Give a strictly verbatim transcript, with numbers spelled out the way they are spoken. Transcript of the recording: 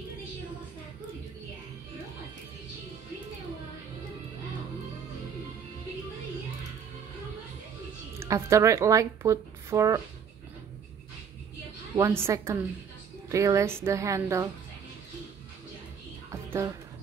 Indonesia nomor satu di dunia. Roma Sandwich, mewah, tebal, bikin meriah. Roma Sandwich. After red light, put for one second. Release the handle. After.